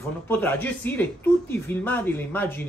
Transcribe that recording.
Potrà gestire tutti i filmati, le immagini.